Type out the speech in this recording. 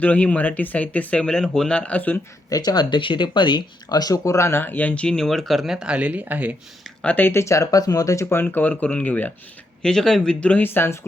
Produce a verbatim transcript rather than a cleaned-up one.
विद्रोही मराठी साहित्य संमेलन होणार असून त्याच्या अध्यक्षतेपदी अशोक राणा यांची निवड करण्यात आलेली आहे. आता इथे चार पाच महत्त्वाचे पॉईंट कव्हर करून घेऊया. हे जे काही विद्रोही सांस्कृतिक.